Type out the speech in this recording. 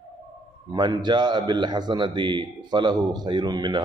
மன் ஜாஅ bill ஹஸனதி ஃபலஹு கைரும் மின்ஹா.